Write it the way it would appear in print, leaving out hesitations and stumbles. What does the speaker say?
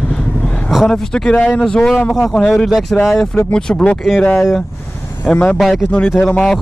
We gaan even een stukje rijden naar Zora. We gaan gewoon heel relaxed rijden. Flip moet zijn blok inrijden. En mijn bike is nog niet helemaal